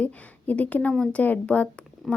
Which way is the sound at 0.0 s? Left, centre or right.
Left.